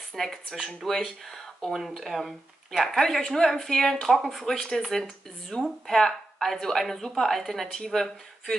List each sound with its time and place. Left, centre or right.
0.1 s a woman's voice: centre
1.7 s speech: centre
2.7 s a woman's voice: centre